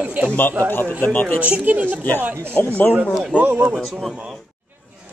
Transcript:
The Muppet. Chicken in the pot. Whoa, whoa, it's on, Mom.